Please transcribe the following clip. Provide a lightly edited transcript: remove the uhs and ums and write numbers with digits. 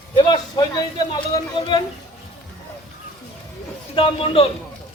এবার সৈন্যতে মাল্যদান করবেন শ্রীরাম মণ্ডল।